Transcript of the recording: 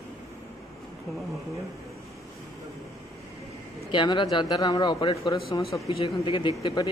Camera, যার দ্বারা আমরা অপারেট করার সময় সব কিছু এখান থেকে দেখতে পারি।